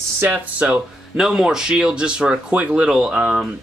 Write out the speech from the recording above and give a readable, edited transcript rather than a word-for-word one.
Seth, so no more Shield, just for a quick little